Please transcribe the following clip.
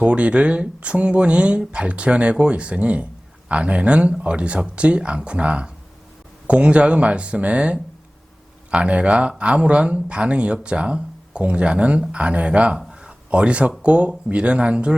도리를 충분히 밝혀내고 있으니 안회는 어리석지 않구나. 공자의 말씀에 안회가 아무런 반응이 없자 공자는 안회가 어리석고 미련한 줄